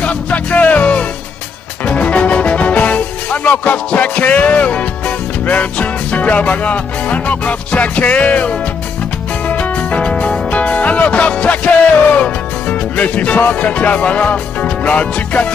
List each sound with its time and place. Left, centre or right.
0.0 s music: left